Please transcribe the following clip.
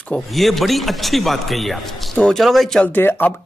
को। ये बड़ी अच्छी बात कही आप। तो चलो भाई चलते हैं अब।